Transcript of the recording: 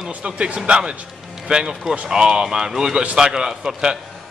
They'll still take some damage. Feng, of course. Oh man, really got to stagger that third hit.